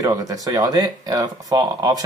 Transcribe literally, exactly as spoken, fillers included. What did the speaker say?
ಆಗುತ್ತೆ. ಸೊ ಯಾವುದೇ ಆಪ್ಷನ್.